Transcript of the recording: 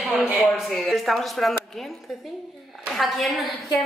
Un haul, sí. Estamos esperando a quién, Ceci. ¿A quién?